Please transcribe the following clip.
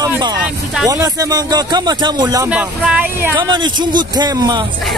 Wanasemanga kama tamu lamba, kama ni chungu tema.